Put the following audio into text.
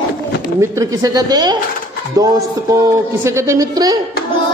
मित्र किसे कहते हैं? दोस्त को। किसे कहते हैं मित्र?